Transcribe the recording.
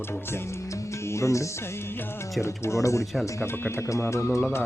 കുടിക്കാം. ചൂടുണ്ട്, ചെറു ചൂടോടെ കുടിച്ചാൽ കഫക്കെട്ടൊക്കെ മാറുമെന്നുള്ളതാണ്.